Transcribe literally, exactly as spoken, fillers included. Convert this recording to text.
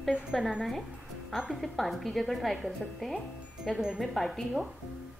Paste बनाना है। आप इसे पान की जगह ट्राई कर सकते हैं या घर में पार्टी हो।